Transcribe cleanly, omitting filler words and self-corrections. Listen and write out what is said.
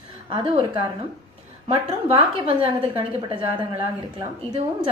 அது ஒரு காரணம். மற்றும் வாக்கிய பஞ்சாங்கத்தில் கணிக்கப்பட்ட ஜாதகங்களாக இருக்கலாம். இதுவும்.